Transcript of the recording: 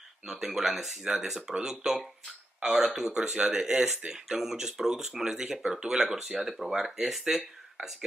No tengo la necesidad de ese producto. Ahora tuve curiosidad de este. Tengo muchos productos, como les dije, pero tuve la curiosidad de probar este. Así que